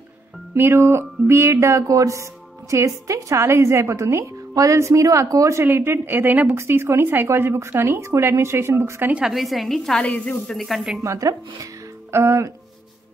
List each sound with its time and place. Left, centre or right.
0.6 s a woman's voice: right
5.7 s speech: right
6.5 s a woman's voice: right
9.1 s a woman's voice: centre
9.9 s speech: centre
10.5 s a woman's voice: centre
11.0 s speech: right
12.1 s a woman's voice: right